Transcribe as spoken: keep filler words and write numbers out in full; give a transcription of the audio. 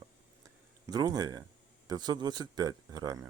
Другої п'ятсот двадцять п'ять грамів.